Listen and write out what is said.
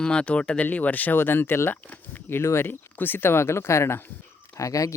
ನಮ್ಮ ತೋಟದಲ್ಲಿ ವರ್ಷ ಹೋದಂತೆಲ್ಲ ಇಳುವರಿ ಕುಸಿತವಾಗಲು ಕಾರಣ. ಹಾಗಾಗಿ.